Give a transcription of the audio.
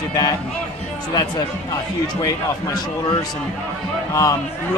Did that, and so that's a huge weight off my shoulders, and I'm